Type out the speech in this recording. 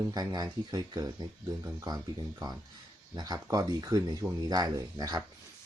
รื่องการงานที่เคยเกิดในเดือนก่อนๆปีก่อนๆนะครับ ก็ดีขึ้นในช่วงนี้ได้เลยนะครับ